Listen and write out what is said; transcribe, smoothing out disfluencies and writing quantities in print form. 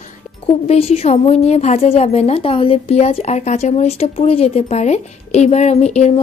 খুব বেশি সময় নিয়ে ভাজা যাবে না, তাহলে পেঁয়াজ আর কাঁচামরিচটা পুড়ে যেতে পারে। এইবার আমি এর